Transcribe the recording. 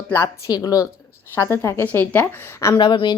লাচ্ছি এগুলো সাথে থাকে সেইটা। আমরা আবার মেন।